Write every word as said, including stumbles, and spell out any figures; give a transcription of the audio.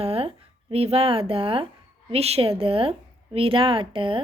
ವಿವಾದ, ವಿಷದ, ವಿರಾಟ.